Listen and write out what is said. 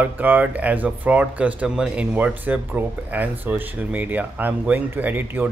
Card as a fraud customer in WhatsApp group and social media. I'm going to edit your